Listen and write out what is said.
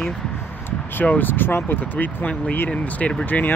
Shows Trump with a 3-point lead in the state of Virginia.